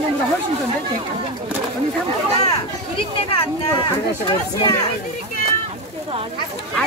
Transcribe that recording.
보다 훨씬 던데 언니 3 비린내가 안 나. 드릴게요.